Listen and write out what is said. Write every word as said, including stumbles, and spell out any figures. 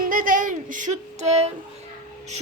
De şut ve.